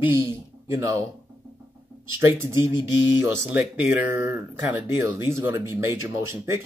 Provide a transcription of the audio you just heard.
Be, you know, straight to DVD or select theater kind of deals. These are going to be major motion pictures.